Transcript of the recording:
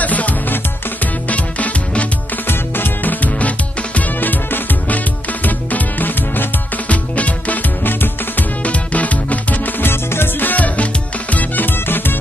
(no speech)